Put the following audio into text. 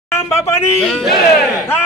બાપાની.